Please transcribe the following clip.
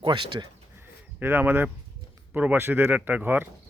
কষ্টে। এটা আমাদের প্রবাসীদের একটা ঘর।